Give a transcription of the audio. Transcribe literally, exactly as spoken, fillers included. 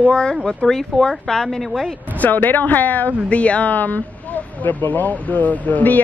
Four or three, four, five minute wait. So they don't have the um The balloon, the the, the.